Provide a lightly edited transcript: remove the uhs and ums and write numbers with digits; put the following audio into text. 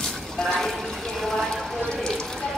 많은 이해와 협조를.